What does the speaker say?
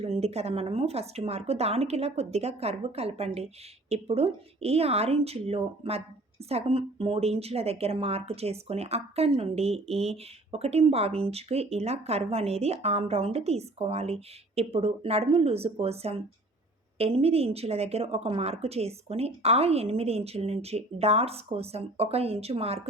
ఉంది కదా మనము ఫస్ట్ మార్కు, దానికి ఇలా కొద్దిగా కర్వ్ కలపండి. ఇప్పుడు ఈ 6 ఇంచుల్లో సగం 3 ఇంచుల దగ్గర మార్కు చేసుకొని అక్కడి నుండి ఈ 1.25 ఇంచుకి ఇలా కర్వ్ అనేది ఆమ్ రౌండ్ తీసుకోవాలి. ఇప్పుడు నడుము లూజు కోసం 8 ఇంచుల దగ్గర ఒక మార్కు చేసుకొని ఆ 8 ఇంచుల నుంచి డాట్స్ కోసం 1 ఇంచు మార్కు.